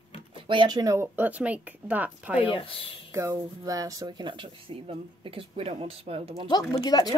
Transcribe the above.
Wait, actually, no. Let's make that pile go there so we can actually see them, because we don't want to spoil the ones. Well, would you like to